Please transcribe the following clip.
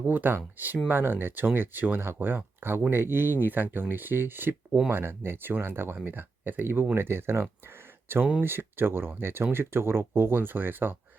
가구당 10만원 정액 지원하고요. 가구 내 2인 이상 격리 시 15만원 지원한다고 합니다. 그래서 이 부분에 대해서는 정식적으로 보건소에서